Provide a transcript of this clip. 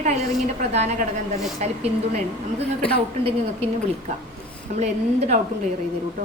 ടൈലറിങ്ങിന്റെ പ്രധാന ഘടകം എന്താണെന്ന് വെച്ചാൽ പിന്തുണയാണ്. നമുക്ക് നിങ്ങൾക്ക് ഡൗട്ട് ഉണ്ടെങ്കിൽ നിങ്ങൾക്ക് ഇന്നെ വിളിക്കാം. നമ്മൾ എന്ത് ഡൗട്ടും ക്ലിയർ ചെയ്ത് തരും കേട്ടോ.